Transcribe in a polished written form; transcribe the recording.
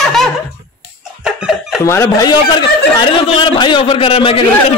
तुम्हारा भाई ऑफर, अरे तो तुम्हारा भाई ऑफर कर रहा है, मैं क्या करूं?